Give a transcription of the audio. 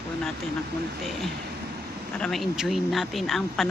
Po natin ng konti para ma-enjoy natin ang panahon.